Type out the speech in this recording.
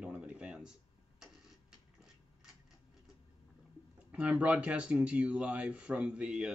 Don't have any fans. I'm broadcasting to you live from the